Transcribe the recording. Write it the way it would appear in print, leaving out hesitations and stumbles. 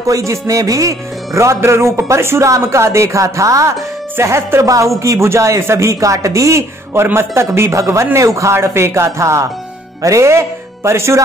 कोई जिसने भी रौद्र रूप परशुराम का देखा था, सहस्त्र बाहु की भुजाएं सभी काट दी और मस्तक भी भगवान ने उखाड़ फेंका था। अरे परशुराम।